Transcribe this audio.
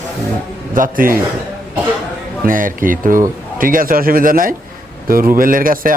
যাত্রী নেয় আর কি। তো ঠিক আছে, অসুবিধা নাই। তো রুবেলের কাছে।